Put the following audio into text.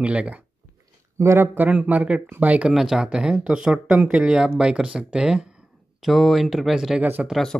मिलेगा। अगर आप current market bye करना चाहते हैं तो शॉर्ट टर्म के लिए आप बाय कर सकते हैं, जो एंट्री प्राइस रहेगा 1700।